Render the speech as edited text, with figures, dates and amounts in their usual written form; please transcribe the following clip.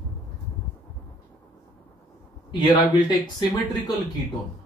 Here I will take symmetrical ketone.